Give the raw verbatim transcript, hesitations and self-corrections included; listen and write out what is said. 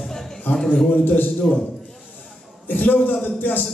Hakken we gewoon tussendoor. Ik geloof dat het personeel.